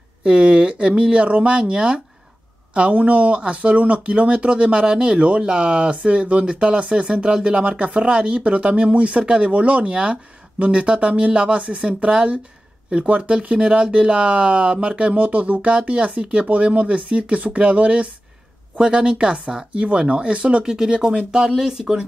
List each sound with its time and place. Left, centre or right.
0.2 s speech: right
20.6 s speech: centre